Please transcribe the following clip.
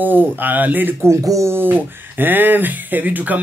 Lady Kungu, vitu kama.